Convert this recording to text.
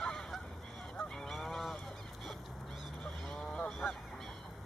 (no speech)